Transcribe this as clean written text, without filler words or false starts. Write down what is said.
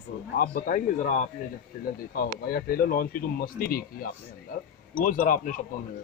आप बताएंगे ज़रा, आपने जब ट्रेलर देखा होगा या ट्रेलर लॉन्च की जो मस्ती देखी आपने अंदर, वो ज़रा अपने शब्दों में।